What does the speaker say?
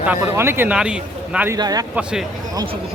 তারপরে অনেকে নারীরা এক পাশে অংশগ্রহণ।